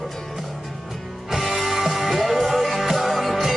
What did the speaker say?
Me voy contigo.